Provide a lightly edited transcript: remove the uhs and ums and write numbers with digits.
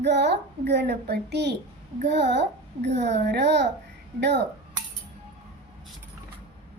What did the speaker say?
ग गणपती, घ घर, ड.